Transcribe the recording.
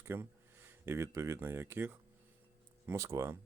І відповідно яких Москва.